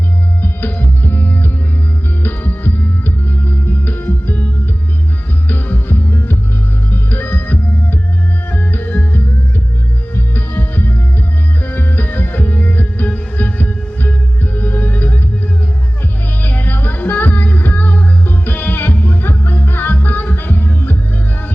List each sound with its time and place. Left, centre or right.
0.4 s music: left
5.5 s music: left
16.4 s music: left
19.6 s music: left